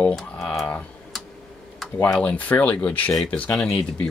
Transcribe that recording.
While in fairly good shape, is going to need to be